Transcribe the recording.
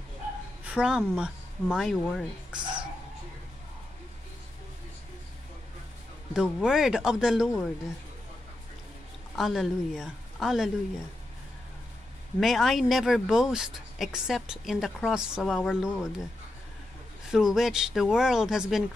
from my works. The word of the Lord. Alleluia, alleluia. May I never boast except in the cross of our Lord, through which the world has been